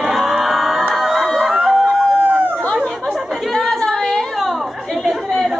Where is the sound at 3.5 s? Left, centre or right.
Centre.